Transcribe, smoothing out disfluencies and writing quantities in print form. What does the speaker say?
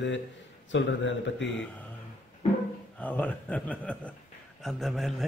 சொல்றது அதை பத்தி. அவர் அந்த மாதிரிலாம்.